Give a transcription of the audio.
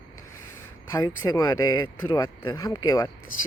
다육생활에 들어왔던 함께.